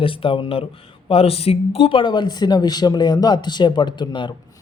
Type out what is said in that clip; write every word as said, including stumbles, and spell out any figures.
ఉన్నారు. వారు సిగ్గుపడవలసిన విషయంలో యందు అతిశయపడుతున్నారు.